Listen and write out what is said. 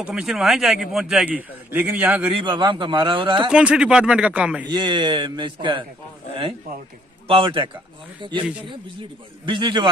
Commission वहीं जाएगी, पहुंच जाएगी, लेकिन यहाँ गरीब आवाम का मारा हो रहा है। तो कौन से डिपार्टमेंट का काम है ये? इसका पावर टेक का, ये बिजली।